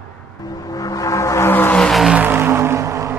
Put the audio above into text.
(no speech)